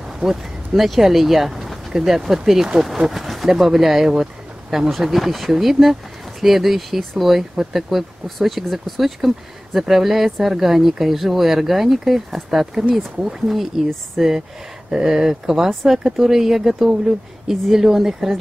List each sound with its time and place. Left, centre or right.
0.2 s speech: centre